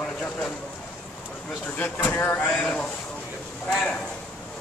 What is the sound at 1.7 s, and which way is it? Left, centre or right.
Speech, left.